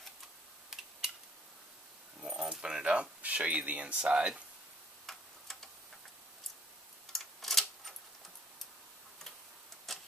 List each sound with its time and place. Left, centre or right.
2.2 s keys jangling: centre
5.0 s tick-tock: centre
7.1 s typewriter: centre
9.9 s clock: centre